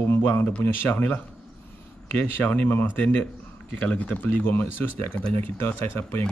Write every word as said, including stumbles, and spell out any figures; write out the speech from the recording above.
Buang dia punya shaft ni lah. Okey, shaft ni memang standard. Okey, kalau kita beli Gometsus, dia akan tanya kita saiz apa yang